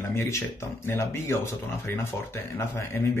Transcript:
Nella mia ricetta, nella biga ho usato una farina forte e invece